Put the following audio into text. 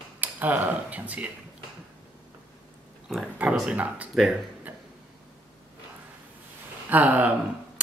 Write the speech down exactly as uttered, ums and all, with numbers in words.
Uh, can't see it. No, probably not. There. Um,